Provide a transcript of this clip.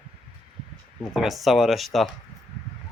Natomiast cała reszta.